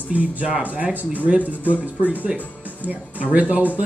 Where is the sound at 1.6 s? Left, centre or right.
Left.